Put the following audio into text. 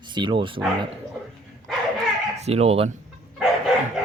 Zero ศูนย์ครับ Zero ก่อน.